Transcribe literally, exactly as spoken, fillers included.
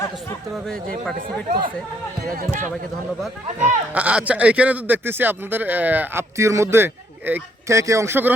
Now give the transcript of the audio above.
স্বতঃস্ফূর্তভাবে যে পার্টিসিপেট করছে, এটার জন্য সবাইকে ধন্যবাদ। আ- আচ্ছা, এখানে তো দেখতেছি আপনাদের আহ, আত্মীয়র মধ্যে এ, কে কে অংশগ্রহণ।